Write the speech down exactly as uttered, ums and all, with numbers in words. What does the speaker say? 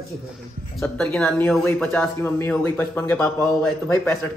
सत्तर की नानी हो गई, पचास की मम्मी हो गई, पचपन के पापा हो गए, तो भाई पैंसठ।